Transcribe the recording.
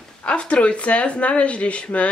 A w trójce znaleźliśmy.